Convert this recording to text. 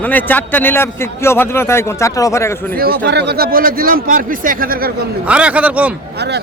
মানে চারটা নিলে কি অফার দেবেন তাই কোন চারটার অফার আগে শুনি। যে অফারের কথা বলে দিলাম, পার পিস 1000 করে কম নেব। আরো 1000 কম। আর।